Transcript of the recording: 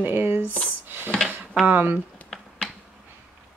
Is.